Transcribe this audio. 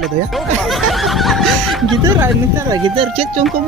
ᱫᱚ ᱭᱟ᱾ ᱜᱤᱫᱟᱹᱨᱟᱜ ᱱᱮᱛᱟᱨ ᱜᱤᱫᱟᱹᱨ ᱪᱮᱫ ᱪᱚᱝ ᱠᱚ